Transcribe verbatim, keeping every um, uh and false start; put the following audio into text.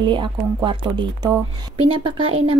Akong kwarto dito. Pinapakain naman.